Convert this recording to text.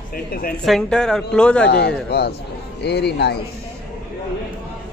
Centre और close आ जाइए जरा। बस, वेरी नाइस।